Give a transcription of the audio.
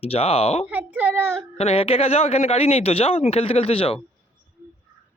যাও। কেন একা একা যাও? এখানে গাড়ি নেই তো, যাও তুমি খেলতে খেলতে যাও।